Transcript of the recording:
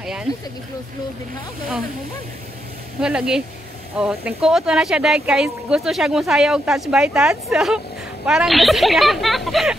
Ayan. Sige, close close din ha. Oh. Wala lagi. Oh, nagkuot na siya dahil guys, gusto siya musaya og touch by touch. So, parang gusto niya.